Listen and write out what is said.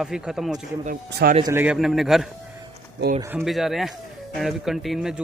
काफ़ी ख़त्म हो चुकी है, मतलब सारे चले गए अपने अपने घर और हम भी जा रहे हैं। एंड अभी कंटीन में।